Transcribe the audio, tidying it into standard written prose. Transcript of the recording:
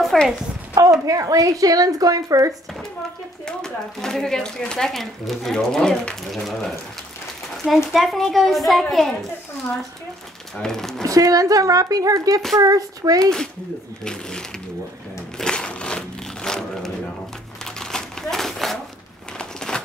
First. Oh, apparently Shaylin's going first. I wonder who gets to go second. Is this the old one? I didn't know that. Then Stephanie goes second. Is it from last year? Shaylin's unwrapping her gift first. Wait. He doesn't pay attention to what kind of I don't really know. That's so.